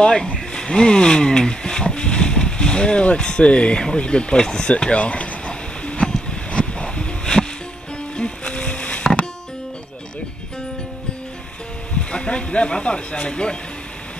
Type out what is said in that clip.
Like, Well, let's see. Where's a good place to sit, y'all? That'll do. I cranked it up. I thought it sounded good.